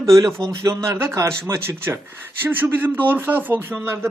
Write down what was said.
Böyle fonksiyonlar da karşıma çıkacak. Şimdi şu bizim doğrusal fonksiyonlarda